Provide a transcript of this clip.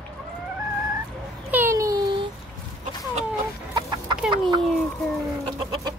Penny. Oh, come here, girl.